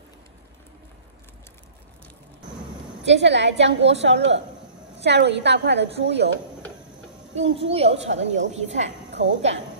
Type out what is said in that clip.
接下来将锅烧热，下入一大块的猪油，用猪油炒的牛皮菜，口感。